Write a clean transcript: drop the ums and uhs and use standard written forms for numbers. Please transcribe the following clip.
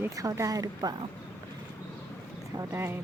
เข้าได้หรือเปล่า เข้าได้